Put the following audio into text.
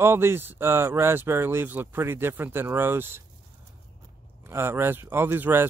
All these raspberry leaves look pretty different than rose. All these